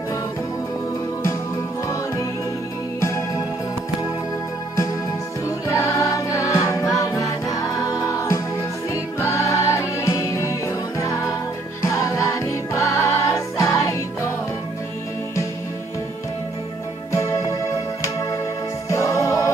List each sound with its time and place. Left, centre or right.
3.0 s music: left
5.7 s music: left
17.1 s music: left
18.9 s music: left